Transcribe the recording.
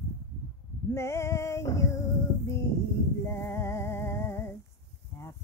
May you be blessed.